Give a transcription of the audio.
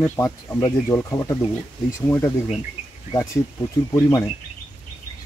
5 আমরা যে জলখাবারটা দেবো এই সময়টা দেখবেন গাছে প্রচুর পরিমাণে।